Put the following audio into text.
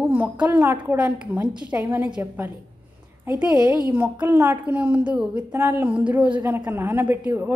మొక్కలు నాటుకోవడానికి మంచి టైం అనే చెప్పాలి. అయితే ఈ మొక్కలు నాటుకునే ముందు విత్తనాలను ముందు రోజు కనుక నానబెట్టి.